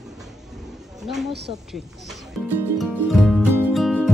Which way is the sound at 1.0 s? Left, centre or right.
Centre.